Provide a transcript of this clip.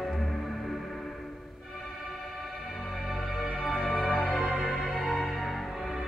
(no speech)